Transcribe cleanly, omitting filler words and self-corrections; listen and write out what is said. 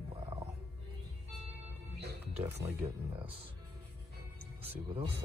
Wow. Definitely getting this. Let's see what else.